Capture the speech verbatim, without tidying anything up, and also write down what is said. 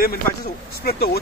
Lemon, if I just split the water.